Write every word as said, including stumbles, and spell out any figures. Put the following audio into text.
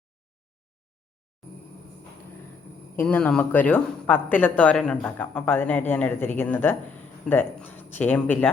ഇന്ന് നമുക്കൊരു പത്തിലത്തോരൻ ഉണ്ടാക്കാം. അപ്പോൾ അതിനായിട്ട് ഞാൻ എടുത്തിരിക്കുന്നത് ഇത് ചേമ്പില.